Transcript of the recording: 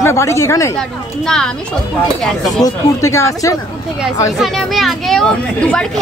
আপনার বাড়ি কি এখানে? না, আমি সোদপুর থেকে আসছি। সোদপুর থেকে আসছেন? সোদপুর থেকে আসছি। এখানে আমি আগেও দুবার।